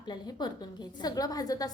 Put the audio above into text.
आपल्याला हे परतून घ्यायचं. सगळं भाजत.